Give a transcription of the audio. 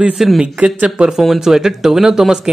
ഓഫീസിൽ മികച്ച പെർഫോമൻസുമായിട്ട് ടൊവിനോ തോമസ്.